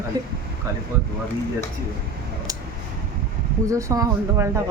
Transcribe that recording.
খালি পরে ধোয়া দিয়ে যাচ্ছি। পুজোর সময় উল্টো পাল্টা।